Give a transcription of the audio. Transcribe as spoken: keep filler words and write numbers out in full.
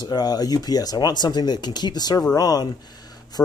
uh, a U P S. I want something that can keep the server on for